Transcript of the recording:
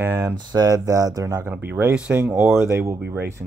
And said that they're not going to be racing or they will be racing.